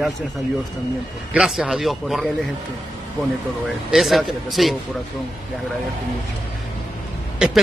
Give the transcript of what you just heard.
Gracias a Dios también. Gracias a Dios. Porque Él es el que pone todo esto. Gracias de todo corazón, le agradezco mucho.